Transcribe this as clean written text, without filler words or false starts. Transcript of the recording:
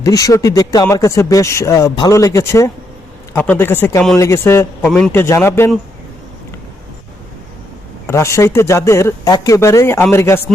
দৃশ্যটি দেখতে আমার কাছে বেশ ভালো লেগেছে। আপনাদের কাছে কেমন লেগেছে কমেন্টে জানাবেন। রাজশাহীতে যাদের একেবারেই আমের গাছ।